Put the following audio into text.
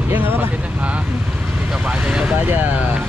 Ya nggak apa-apa. Dicoba aja ya. Coba aja.